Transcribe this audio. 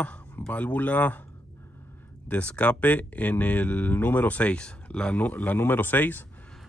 Válvula de escape en el número 6, la número 6.